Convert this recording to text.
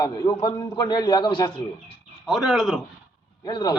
ಅಂದ್ರೆ ಇವಾಗ ಬಂದು ನಿಂತ್ಕೊಂಡು ಹೇಳಿ ಆಗಮಶಾಸ್ತ್ರಿಗಳು. ಅವರೇ ಹೇಳಿದ್ರು. ಹೇಳಿದ್ರಲ್ಲ.